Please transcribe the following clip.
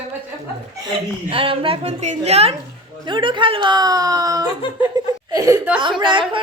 আর আমরা এখন তিনজন লুডো খেলবো। আমরা এখন।